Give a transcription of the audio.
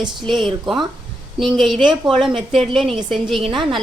டேஸ்ட்லேயே இருக்கும். நீங்கள் இதே போல் மெத்தட்லேயே நீங்கள் செஞ்சீங்கன்னா.